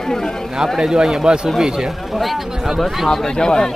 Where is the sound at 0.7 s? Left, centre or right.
Centre.